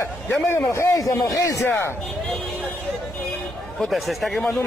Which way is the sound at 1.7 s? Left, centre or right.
Left.